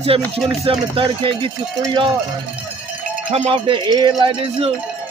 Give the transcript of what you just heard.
Tell me 27-30 can't get you 3 yards. Come off that edge like this here.